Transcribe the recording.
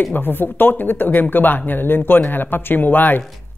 Và phục vụ tốt những cái tựa game cơ bản như là Liên Quân hay là PUBG Mobile.